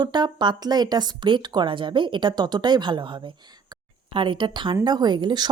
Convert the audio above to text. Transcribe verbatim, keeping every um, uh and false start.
যতটা পাতলা এটা স্প্রেড করা যাবে, এটা ততটাই ভালো হবে। আর এটা ঠান্ডা হয়ে গেলে।